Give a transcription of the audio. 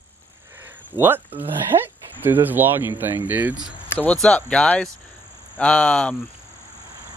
What the heck? Dude, this vlogging thing, dudes. So what's up, guys?